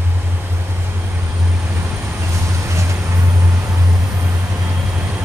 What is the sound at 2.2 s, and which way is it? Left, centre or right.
Vehicle, right.